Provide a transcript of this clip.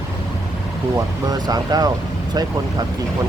หวดเบอร์ 39 ใช้คนขับกี่คน